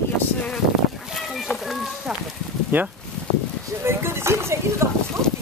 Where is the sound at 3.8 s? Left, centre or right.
Right.